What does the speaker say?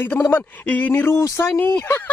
Teman-teman, ini rusa ini.